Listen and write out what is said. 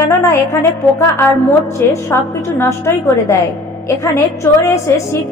কেননা এখানে পোকা আর মরচে সবকিছু নষ্টই করে দেয়। এখানে চোর এসে শিব।